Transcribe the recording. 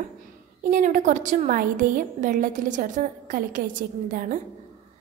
ഇനി ഞാനിവിടെ കുറച്ച് മൈദയും വെള്ളത്തിൽ ചേർത്ത് കലക്കി വെച്ചേക്കുന്നതാണ്.